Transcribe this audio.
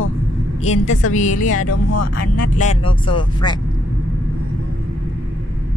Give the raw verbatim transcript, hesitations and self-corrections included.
Inte Sverige, de har annat land också, flag.